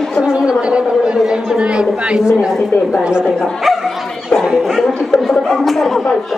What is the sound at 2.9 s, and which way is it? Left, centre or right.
Speech, centre.